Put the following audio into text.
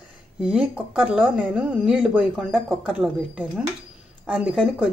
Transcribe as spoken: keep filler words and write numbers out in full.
ఈ కుక్కర్లో నేను నీళ్లు పోయకుండా కుక్కర్లో పెట్టాను, అందుకని కొంచెం.